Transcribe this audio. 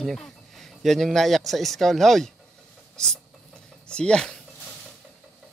Yan yung naiyak sa school. Hoy! Psst! Siya.